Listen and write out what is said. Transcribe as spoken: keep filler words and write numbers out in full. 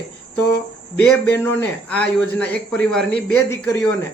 તો બે બહેનોને આ યોજના, એક પરિવારની બે દીકરીઓને.